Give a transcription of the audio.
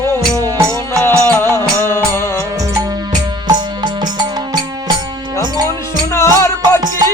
না। এমন সোনার পাখি।